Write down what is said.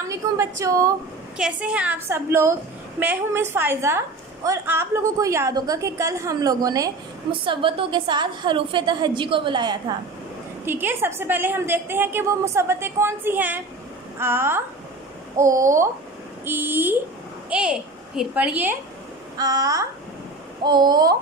अस्सलाम बच्चों, कैसे हैं आप सब लोग। मैं हूं मिस फ़ाइज़ा और आप लोगों को याद होगा कि कल हम लोगों ने मुसव्वतों के साथ हरूफ तहज्जी को बुलाया था। ठीक है, सबसे पहले हम देखते हैं कि वो मुसव्वतें कौन सी हैं। आ, ओ, ई, ए। फिर पढ़िए, आ, ओ।